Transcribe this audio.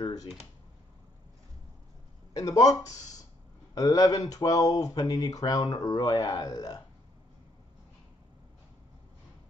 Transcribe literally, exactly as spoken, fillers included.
Jersey. In the box, eleven twelve Panini Crown Royale.